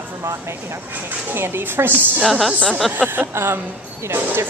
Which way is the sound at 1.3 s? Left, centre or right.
Right.